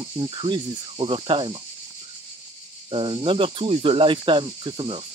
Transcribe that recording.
increases over time. Number two is the lifetime customers.